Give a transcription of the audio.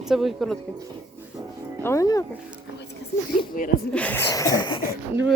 Це будуть короткі. А вони однакові. Котька, смотри твой размер. Диви.